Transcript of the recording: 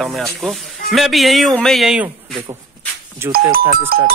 मैं आपको, मैं अभी यही हूँ, मैं यही हूँ। देखो जूते उठा के स्टार्ट।